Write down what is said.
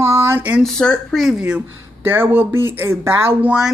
Insert preview. There will be a buy one,